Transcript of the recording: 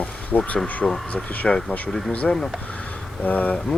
Хлопцям, що захищають нашу рідну землю. Ну,